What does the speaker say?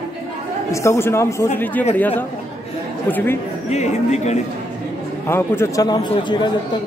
इसका कुछ नाम सोच लीजिए बढ़िया सा, कुछ भी। ये हिंदी गणित। हाँ, कुछ अच्छा नाम सोचिएगा जब तक।